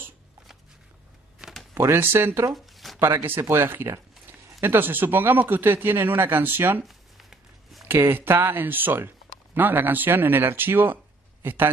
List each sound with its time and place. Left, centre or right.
1.7 s a sound: right
2.0 s speech: right
2.5 s shuffling cards: centre
3.3 s speech: right
6.8 s a sound: centre
7.9 s speech: right